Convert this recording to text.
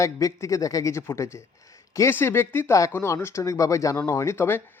এক ব্যক্তিকে দেখা গেছে ফুটেছে। কে সে ব্যক্তি তা এখনও আনুষ্ঠানিকভাবে জানানো হয়নি, তবে